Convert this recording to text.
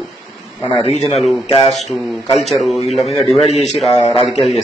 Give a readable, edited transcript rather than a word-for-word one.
మన regional, caste, culture వీళ్ళ మీద డివైడ్ చేసి రాజకీయాలు చేస్తారు.